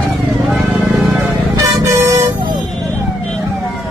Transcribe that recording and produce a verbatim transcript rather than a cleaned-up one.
(no speech)